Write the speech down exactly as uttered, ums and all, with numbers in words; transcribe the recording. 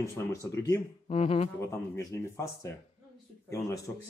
Слой мышцы другим, Угу. и вот там между ними фасция, и он растекся.